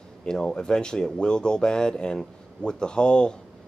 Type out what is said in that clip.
You know, eventually it will go bad, and with the hull